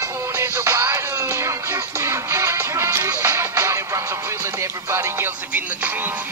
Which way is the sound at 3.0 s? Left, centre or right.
Right.